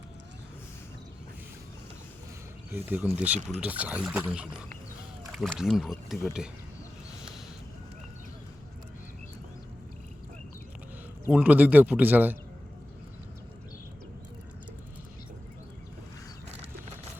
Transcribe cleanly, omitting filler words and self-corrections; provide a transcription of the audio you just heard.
এই দেখুন দেশি পুঁটিটা সাইজ দেখুন শুধু, ও ডিম ভর্তি পেটে। উল্টো দিক দিয়ে পুঁটি ছাড়ায়।